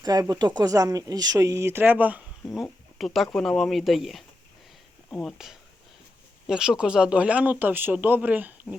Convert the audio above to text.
Каже, бо то коза, що її треба, ну, то так вона вам і дає. От. Якщо коза доглянута, все добре.